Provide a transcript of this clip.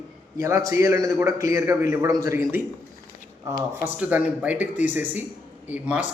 ఎలా చేయాలనేది కూడా క్లియర్గా వీళ్ళు ఇవ్వడం జరిగింది. ఫస్ట్ దాన్ని బయటకు తీసేసి ఈ మాస్క్.